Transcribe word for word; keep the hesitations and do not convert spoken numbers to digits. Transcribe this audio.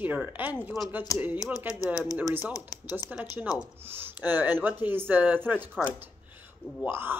Here, and you will get you will get the result, just to let you know. Uh, and what is the third card? Wow.